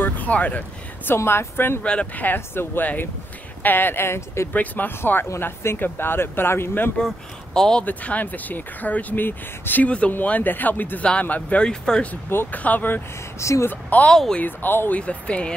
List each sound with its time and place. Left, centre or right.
0.0 s speech: left
1.0 s speech: left
1.8 s speech: centre
2.1 s speech: left
4.5 s speech: left
7.0 s speech: centre
7.8 s speech: left
9.8 s speech: centre
12.4 s speech: left
13.4 s speech: left
13.7 s speech: left
15.0 s speech: left